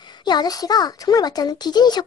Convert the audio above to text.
이 아저씨가 정말 맞지 않은 디즈니샵.